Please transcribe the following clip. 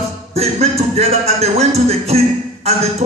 They met together and they went to the king and they told.